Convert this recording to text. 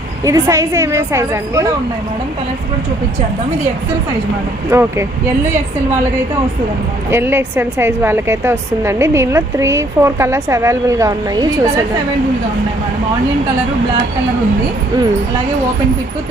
ఇది సైజ్ ఏమే సైజ్ అండి? కూడా ఉన్నాయి మేడం, కలర్స్ కూడా చూపించేద్దాం. ఇది XL size madam. L, XL వాళ్ళకైతే వస్తుంది అనమాట. L, XL size వాళ్ళకైతే వస్తుందండి. దీనిలో 3-4 కలర్స్ అవైలబుల్గా ఉన్నాయి, చూసండి. అవైలబుల్ గా ఉన్నాయి madam. Onion colour, black colour ఉంది. అలాగే ఓపెన్ పిక్.